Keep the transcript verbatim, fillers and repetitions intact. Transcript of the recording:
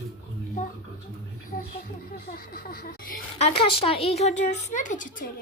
Konuyu kapatman hepimiz için. Arkadaşlar, ilk önce üstüne peçeteyle.